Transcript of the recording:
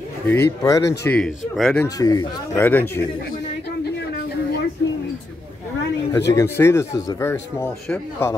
You eat bread and cheese, bread and cheese, bread and cheese. When I come here and I'll be working, running. As you can see, this is a very small ship, about